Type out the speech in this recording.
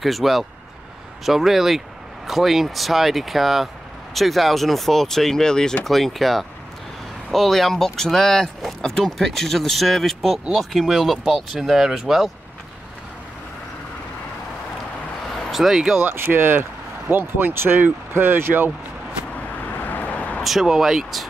As well. So really clean, tidy car. 2014 really is a clean car. All the handbooks are there. I've done pictures of the service book, locking wheel nut bolts in there as well. So there you go, that's your 1.2 Peugeot 208.